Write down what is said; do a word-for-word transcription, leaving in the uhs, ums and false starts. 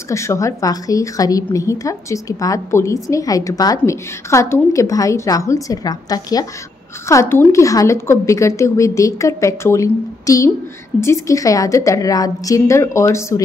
उसका शौहर वाकई गरीब नहीं था, जिसके बाद पुलिस ने हैदराबाद में खातून के भाई राहुल से राब्ता किया। खातून की हालत को बिगड़ते हुए देखकर पेट्रोलिंग टीम, जिसकी क़यादत राजेंद्र और सुरेश।